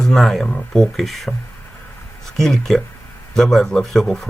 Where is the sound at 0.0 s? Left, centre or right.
Centre.